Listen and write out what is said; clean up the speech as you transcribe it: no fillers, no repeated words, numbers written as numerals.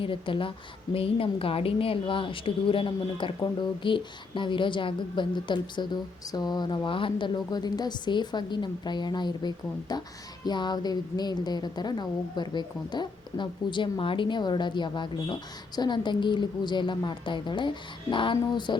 ಇರುತ್ತಲ್ಲ, ಮೇಯ್ನ್ ನಮ್ಮ ಗಾಡಿನೇ ಅಲ್ವಾ ಅಷ್ಟು ದೂರ ನಮ್ಮನ್ನು ಕರ್ಕೊಂಡೋಗಿ ನಾವಿರೋ ಜಾಗಕ್ಕೆ ಬಂದು ತಲುಪಿಸೋದು. ಸೊ ನಾವು ವಾಹನದಲ್ಲಿ ಹೋಗೋದ್ರಿಂದ ಸೇಫಾಗಿ ನಮ್ಮ ಪ್ರಯಾಣ ಇರಬೇಕು ಅಂತ, ಯಾವುದೇ ವಿಘ್ನ ಇಲ್ಲದೆ ಇರೋ ಥರ ನಾವು ಹೋಗಿ ಬರಬೇಕು ಅಂತ ನಾವು ಪೂಜೆ ಮಾಡಿಯೇ ಹೊರಡೋದು ಯಾವಾಗ್ಲೂ. ಸೊ ನನ್ನ ತಂಗಿ ಇಲ್ಲಿ ಪೂಜೆ ಎಲ್ಲ ಮಾಡ್ತಾಯಿದ್ದಾಳೆ. ನಾನು ಸ್ವಲ್ಪ.